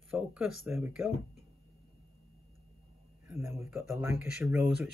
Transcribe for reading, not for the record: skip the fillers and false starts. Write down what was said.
Focus, there we go. And then we've got the Lancashire Rose, which